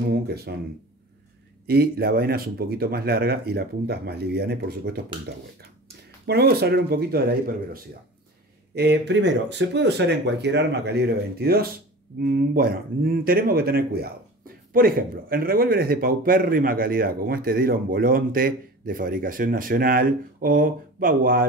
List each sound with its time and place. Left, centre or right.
0.1 s speech: right
1.7 s speech: right
6.2 s speech: right